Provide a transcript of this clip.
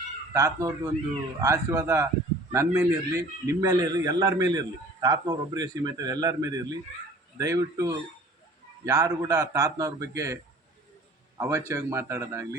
ತಾತನವ್ರದ್ದು ಒಂದು ಆಶೀರ್ವಾದ ನನ್ನ ಮೇಲೆ ಇರಲಿ, ನಿಮ್ಮ ಮೇಲೆ ಇರಲಿ, ಎಲ್ಲರ ಮೇಲೆ ಇರಲಿ. ತಾತನವ್ರು ಒಬ್ಬರಿಗೆ ಸೀಮಿತ, ಎಲ್ಲರ ಮೇಲೆ ಇರಲಿ. ದಯವಿಟ್ಟು ಯಾರು ಕೂಡ ತಾತನವ್ರ ಬಗ್ಗೆ ಅವಾಚ್ಯವಾಗಿ ಮಾತಾಡೋದಾಗಲಿ.